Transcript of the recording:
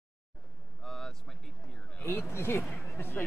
It's my eighth year now. 8th year.